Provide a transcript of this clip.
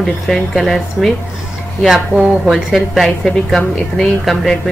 Different colours में। ये आपको होलसेल प्राइस से भी कम, इतने ही कम रेट में।